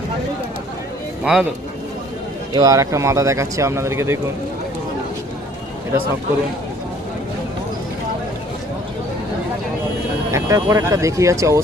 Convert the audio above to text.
মাদা তো। এবার একটা মাদা দেখাচ্ছি আপনাদেরকে, দেখুন এটা শখ করুন। একটার পর একটা দেখিয়ে যাচ্ছে।